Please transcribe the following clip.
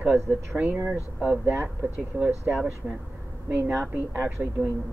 Because the trainers of that particular establishment may not be actually doing